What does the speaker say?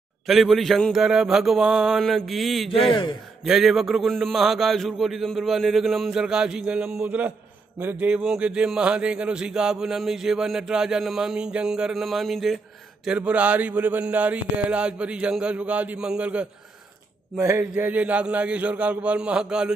चलिए बोली शंकर भगवान की जय। जय जय वक्रकुंड महाकाय सूर्यकोटि संप्रभा निर्विघ्नं सरकाशी लंबोदर मेरे देवों के देव महादेव करो सीका नमी सेवा नटराजा नमामि शंकर नमामि दे त्रिपुरारी भोले भंडारी कैलाशपति शंकर सुखादि मंगल कर महेश जय जय नाग नागेश्वर काल गोपाल महाकाल।